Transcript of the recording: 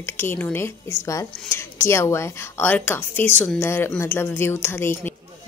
के इन्होंने इस बार किया हुआ है और काफ़ी सुंदर मतलब व्यू था देखने।